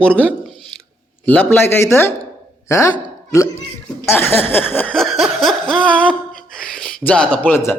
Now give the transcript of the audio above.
पोरग लपलाय का इथं? हा, जा आता पळत जा.